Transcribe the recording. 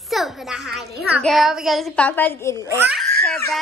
So good at hiding, huh? Girl, we go to Popeyes. Get it. Her